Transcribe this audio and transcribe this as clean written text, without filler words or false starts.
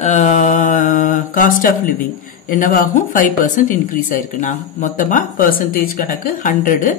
Cost of living என்னவாகும்? 5% increase ஆயிருக்கு. நான் மொத்தமா பர்சன்டேஜ் கணக்கு 100.